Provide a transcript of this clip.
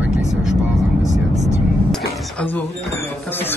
Eigentlich sehr sparsam bis jetzt. Also, das ist